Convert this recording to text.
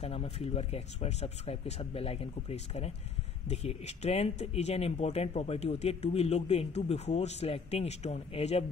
का नाम है field work expert. Subscribe के साथ बेल आइकन को प्रेस करें। देखिए, strength is an important property होती है to be looked into before selecting stone as a।